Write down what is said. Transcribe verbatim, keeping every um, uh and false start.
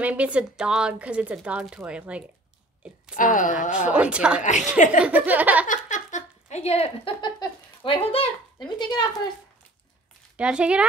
Maybe it's a dog because it's a dog toy. Like, it's not an actual oh, I get dog. it. I get it. I get it. Wait, hold on. Let me take it off first. Gotta take it